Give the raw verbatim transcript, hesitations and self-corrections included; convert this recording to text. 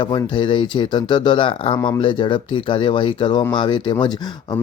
પણ થઈ રહી છે. તંત્ર દ્વારા આ મામલે ઝડપથી કાર્યવાહી કરવામાં આવે તેમજ.